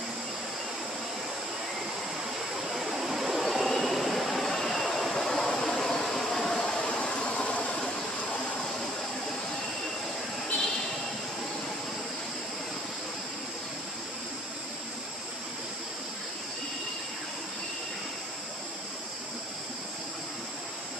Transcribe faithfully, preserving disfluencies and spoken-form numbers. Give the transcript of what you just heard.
(no speech)